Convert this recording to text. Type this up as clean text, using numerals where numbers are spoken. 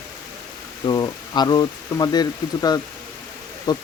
তো আরও তোমাদের কিছুটা।